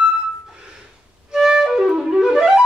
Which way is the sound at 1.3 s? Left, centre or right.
Centre.